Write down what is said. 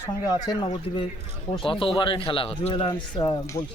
সঙ্গে আছেন নবদ্বীপের কত ওভারের খেলা হচ্ছে? জুয়েলার্স বলছি।